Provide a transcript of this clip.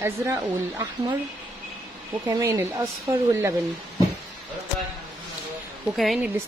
الأزرق والأحمر وكمان الأصفر واللبني، وكمان.